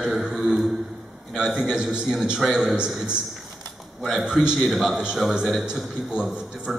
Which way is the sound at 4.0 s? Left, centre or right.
Centre.